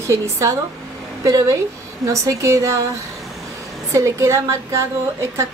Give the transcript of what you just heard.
Higienizado, pero veis, no se queda, se le queda marcado estas.